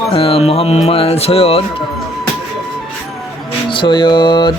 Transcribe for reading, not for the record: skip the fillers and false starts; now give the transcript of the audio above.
Mohammad Syed. Syed.